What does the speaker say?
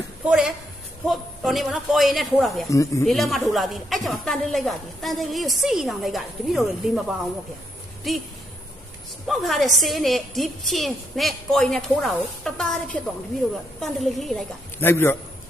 ထိုးတယ်ထိုးတော်နေမနော်ကော်ရင်နဲ့ထိုးတာဖေ။လေးလက်မထိုးလာသေးတယ်အဲ့ကျမှတန်တိတ်လိုက်ကဒီတန်တိတ်လေးကိုစိတောင်လိုက်ကတပည့်တော်လေးမပါအောင်ပေါ့ဖေ။ဒီပေါက်ထားတဲ့ဆေးနဲ့ဒီဖြင်းနဲ့ကော်ရင်နဲ့ထိုးတာကိုတသားတည်းဖြစ်သွားတပည့်တော်ကတန်တလိတ်လေးလိုက်က လိုက်ပြီးတော့။